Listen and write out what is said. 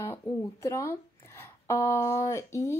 Утро. И